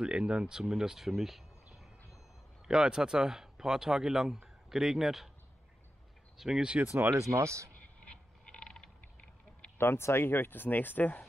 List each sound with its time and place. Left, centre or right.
0.0 s speech: centre
2.6 s speech: centre
6.3 s speech: centre
7.2 s speech: right
8.5 s a sound: centre
9.8 s speech: left